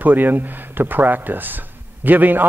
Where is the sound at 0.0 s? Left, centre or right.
Right.